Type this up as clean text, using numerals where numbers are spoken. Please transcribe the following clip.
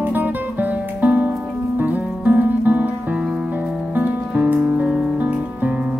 (no speech)